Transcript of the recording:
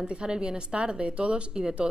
Garantizar el bienestar de todos y de todas.